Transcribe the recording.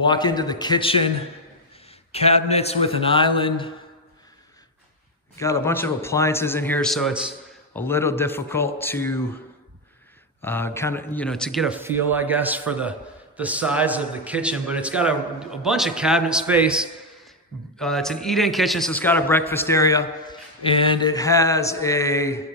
Walk into the kitchen, cabinets with an island. Got a bunch of appliances in here, so it's a little difficult to kind of, you know, to get a feel, I guess, for the size of the kitchen, but it's got a bunch of cabinet space. It's an eat-in kitchen, so it's got a breakfast area, and it has a